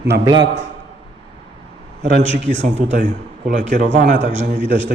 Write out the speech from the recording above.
Na blat. Ranciki są tutaj polakierowane, także nie widać